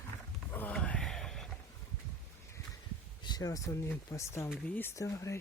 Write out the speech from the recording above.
Ой. Зараз он їм поставлю їсти варить.